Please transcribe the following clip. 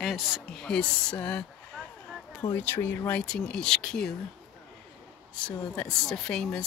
As his poetry writing HQ. So that's the famous